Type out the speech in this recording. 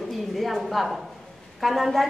Iyi ndeyangu baba. Kana.